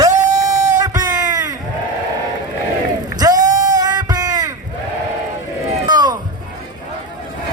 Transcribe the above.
Jai Bhim! Jai Bhim!